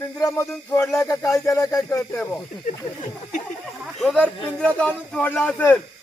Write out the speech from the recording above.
पिंजऱ्यामधून सोडलाय का काय केलाय काय कळत नाही बुवा. तो जर पिंजऱ्यात आणून सोडला असेल.